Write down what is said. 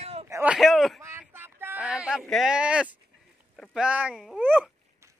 Ayo. Mantap, coy. Mantap, guys. Terbang.